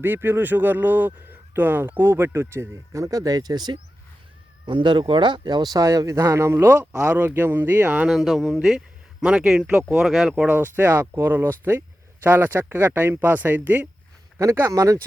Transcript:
బీపీలు షుగర్లు కొవ్వు పట్టి వచ్చేది. కనుక దయచేసి అందరూ కూడా వ్యవసాయ విధానంలో ఆరోగ్యం ఉంది, ఆనందం ఉంది. మనకి ఇంట్లో కూరగాయలు కూడా వస్తాయి, ఆ కూరలు వస్తాయి, చాలా చక్కగా టైం పాస్ అయిద్ది. కనుక మనం.